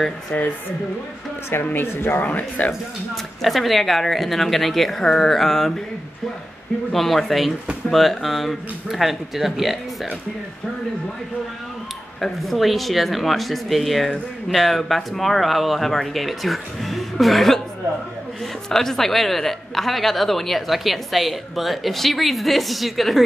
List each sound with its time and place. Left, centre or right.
0.3 s speech: left
1.6 s speech: left
1.9 s speech: left
2.2 s speech: left
3.4 s speech: centre
6.9 s speech: centre
12.2 s speech: centre
18.7 s speech: centre